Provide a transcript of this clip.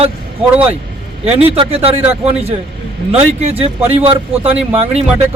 ખોરવાય એની તકેદારી રાખવાની છે, નહીં કે જે પરિવાર પોતાની માંગણી માટે.